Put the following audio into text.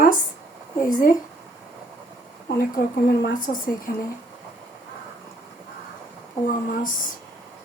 মাছ, এই যে অনেক রকমের মাছ আছে এখানে, পোয়া মাছ।